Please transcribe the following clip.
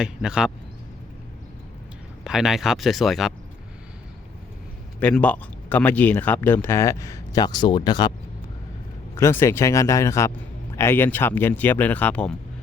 นะครับ ภายในครับสวยๆครับ เป็นเบาะกำมะหยี่นะครับ เดิมแท้จากศูนย์นะครับ เครื่องเสียงใช้งานได้นะครับ แอร์เย็นฉ่ำเย็นเจี๊ยบเลยนะครับผม